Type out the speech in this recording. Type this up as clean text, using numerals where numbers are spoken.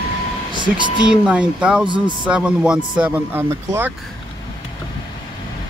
16 9717 on the clock.